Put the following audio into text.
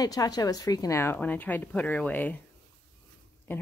Chacha was freaking out when I tried to put her away in